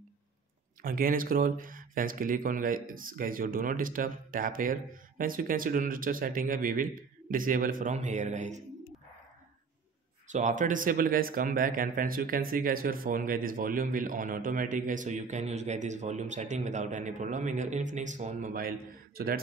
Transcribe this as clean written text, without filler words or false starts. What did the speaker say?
Again scroll, friends, click on guys your do not disturb, tap here. Friends, you can see do not disturb setting, we will disable from here guys. So after disable guys, come back and friends, you can see guys your phone guys, this volume will on automatic guys. So you can use guys this volume setting without any problem in your Infinix phone mobile. So that's